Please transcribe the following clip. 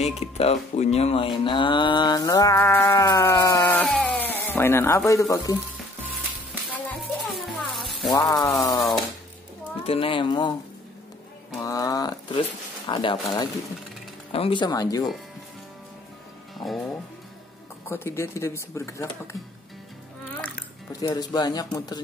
Kita punya mainan. Wah. Mainan apa itu, Pak? Wow, itu Nemo. Wah, terus ada apa lagi tuh? Emang bisa maju? Oh, kok dia tidak bisa bergerak, Pak? Berarti harus banyak muter.